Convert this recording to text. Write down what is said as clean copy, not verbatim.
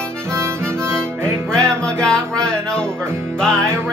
And Grandma got run over by a